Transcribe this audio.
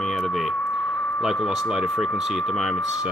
Out of there. Local oscillator frequency at the moment is